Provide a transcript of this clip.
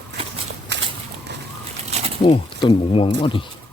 โอ้ต้นหมกม่วงบ่นี่